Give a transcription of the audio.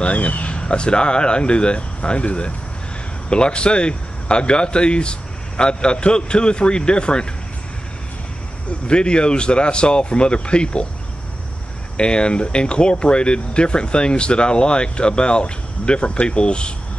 And I said, all right, I can do that. I can do that. But like I say, I got these, I took 2 or 3 different videos that I saw from other people and incorporated different things that I liked about different people's